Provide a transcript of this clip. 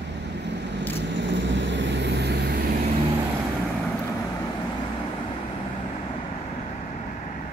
(no speech)